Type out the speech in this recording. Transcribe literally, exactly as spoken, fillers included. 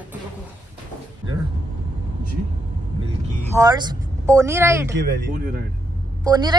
Ji. Milky Horse pony ride. Milky valley. Pony ride. Pony.